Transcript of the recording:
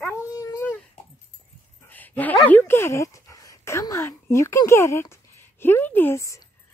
Yeah, you get it. Come on, you can get it. Here it is.